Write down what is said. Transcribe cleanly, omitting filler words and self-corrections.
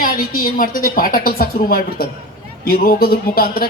ಆ ರೀತಿ ಏನ್ ಮಾಡ್ತದೆ, ಪಾಠ ಕಲ್ಸಕ್ ಶುರು ಮಾಡ್ಬಿಡ್ತದೆ ಈ ರೋಗದ ಮುಖಾಂತರ.